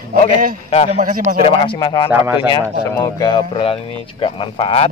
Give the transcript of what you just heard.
Oke, Terima kasih, Mas Wawan. Terima kasih, Mas Wawan, waktunya. Sama-sama, sama. Semoga obrolan ini juga manfaat.